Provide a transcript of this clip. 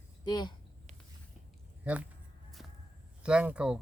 ติ เฮ็ด แจ้งเขา